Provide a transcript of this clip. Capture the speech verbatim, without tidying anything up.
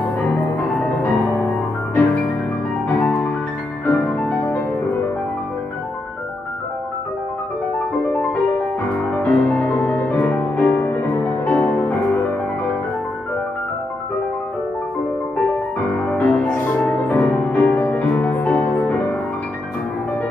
(no speech)